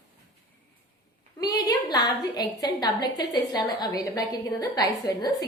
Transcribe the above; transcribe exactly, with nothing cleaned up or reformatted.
Medium, large, X L, double X L സൈസിലാണ് available ആക്കിയിരിക്കുന്നത്. Price വരുന്നത്.